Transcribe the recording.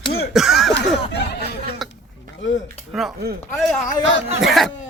하나. 아야, 아야.